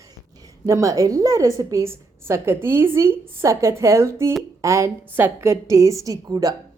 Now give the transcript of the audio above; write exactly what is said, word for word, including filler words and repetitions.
ನಮ್ಮ ಎಲ್ಲ ರೆಸಿಪೀಸ್ ಸಖತ್ ಈಸಿ, ಸಖತ್ ಹೆಲ್ತಿ ಆ್ಯಂಡ್ ಸಖತ್ ಟೇಸ್ಟಿ ಕೂಡ.